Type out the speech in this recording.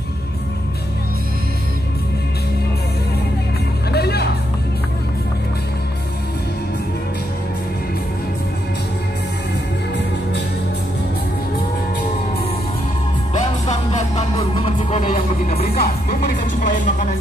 Dan sang jantan pun mengerti kode yang betina berikan, memberikan suplaian makanan.